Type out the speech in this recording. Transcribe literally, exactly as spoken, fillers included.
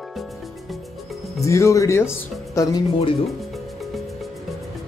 Zero radius turning mode ಇದು.